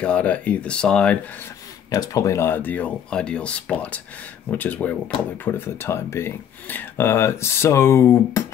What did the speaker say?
Garter either side. That's probably an ideal spot, which is where we'll probably put it for the time being. So.